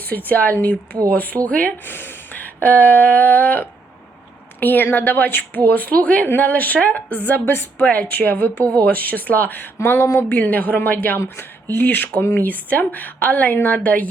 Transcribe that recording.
Соціальні послуги. І надавач послуги не лише забезпечує ВПО з числа маломобільних громадян ліжкомісцем, але й надає.